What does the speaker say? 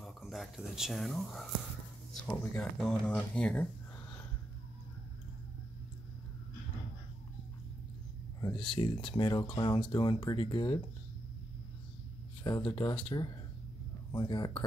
Welcome back to the channel. That's what we got going on here. As you see, the tomato clown's doing pretty good. Feather duster. We got